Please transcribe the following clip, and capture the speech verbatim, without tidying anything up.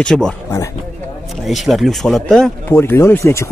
Bor. Mana. Eshiklar lyuks holatda, полик linoleum.